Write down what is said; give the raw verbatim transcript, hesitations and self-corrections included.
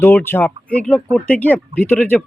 দৌড়ঝাঁপ এগুলো করতে গিয়ে ভিতরে যে।